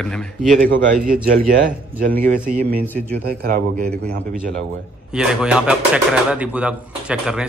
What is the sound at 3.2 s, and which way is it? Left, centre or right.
Speech, right.